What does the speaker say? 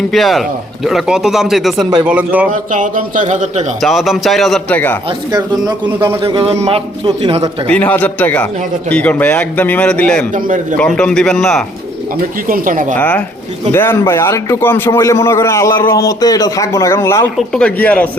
Pair ওটা কত দাম চাইতেছেন ভাই বলেন তো? চাওয়া দাম 4000 টাকা। চাওয়া দাম 4000 টাকা। আজকের জন্য কোনো দাম মাত্র 3000 টাকা। 3000 টাকা। 3000 টাকা। কি করেন ভাই, একদমই মেরে দিলেন? একদম মেরে দিলাম। কম টম দিবেন না? আমি কি কম চান আবার? হ্যাঁ, দেন ভাই, আর একটু কম সময় হলে মনে করেন আল্লাহর রহমতে এটা থাকবো না, কারণ লাল টকটকে গিয়ার আছে।